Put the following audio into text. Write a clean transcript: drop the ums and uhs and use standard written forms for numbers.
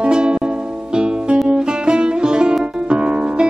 (no speech)